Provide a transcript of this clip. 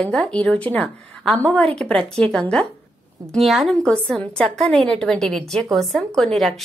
ఈ రోజున అమ్మవారికి ప్రత్యేకంగా జ్ఞానం కోసం, చక్కనైనటువంటి విద్య కోసం కొన్ని.